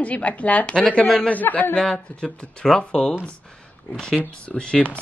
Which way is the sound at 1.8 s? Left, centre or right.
Centre.